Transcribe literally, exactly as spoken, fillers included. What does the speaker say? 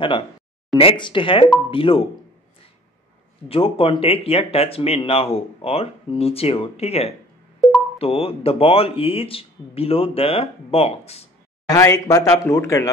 है ना। नेक्स्ट है बिलो, जो कांटेक्ट या टच में ना हो और नीचे हो, ठीक है। तो the ball is below the box. यहाँ एक बात आप नोट करना।